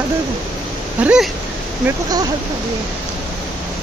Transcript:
अरे मेरे को कहाँ हाथ दिया।